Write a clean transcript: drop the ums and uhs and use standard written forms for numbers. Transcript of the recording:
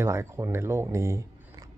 หลายคนในโลกนี้